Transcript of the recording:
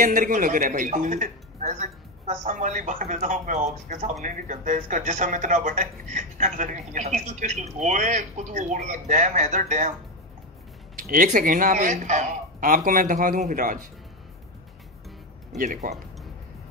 अंदर क्यों लग रहा है भाई तू? ऐसे कसम वाली बात बताऊं, मैं ऑक्स के सामने नहीं करता, इसका जिस्म इतना बड़ा है नजर नहीं आता। ओए इसको तो और डैम है इधर, डैम। एक सेकंड ना, आपको मैं दिखा दूं फिर आज। ये देखो आप।